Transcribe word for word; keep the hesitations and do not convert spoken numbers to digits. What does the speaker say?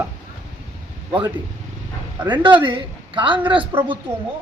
ఒకటి. రెండోది, కాంగ్రెస్ ప్రభుత్వము.